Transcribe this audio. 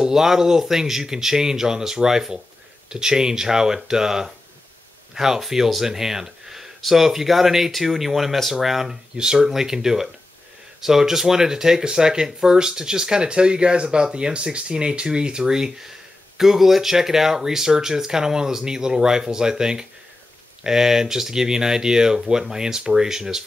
A lot of little things you can change on this rifle to change how it feels in hand. So if you got an A2 and you want to mess around, you certainly can do it. So just wanted to take a second first to just kind of tell you guys about the M16A2E3. Google it, check it out, research it. It's kind of one of those neat little rifles, I think. And just to give you an idea of what my inspiration is.